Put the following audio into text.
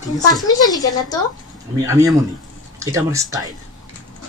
ঠিক আছে? পাঁচমিশালি কেন তো? আমি এমনই, এটা আমার স্টাইল।